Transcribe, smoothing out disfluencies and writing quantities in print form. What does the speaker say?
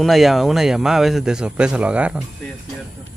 Una llamada a veces de sorpresa lo agarran. Sí, es cierto.